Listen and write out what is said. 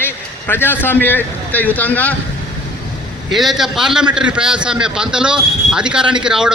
ప్రజాస్వామ్యయుతంగా ఏదైతే పార్లమెంటరీ ప్రజాస్వామ్య పంతలో అధికారానికి రావడం.